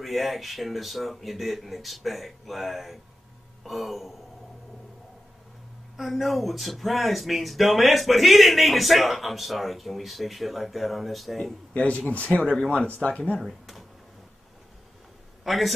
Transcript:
Reaction to something you didn't expect, like, oh. I know what surprise means, dumbass, but he didn't need to say. I'm sorry, can we say shit like that on this thing? Guys, you can say whatever you want. It's a documentary. I can